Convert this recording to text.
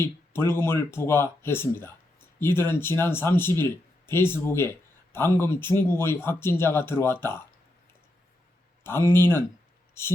벌금을 부과했습니다. 이들은 지난 30일 페이스북에 방금 중국의 확진자가 들어왔다. 박리는.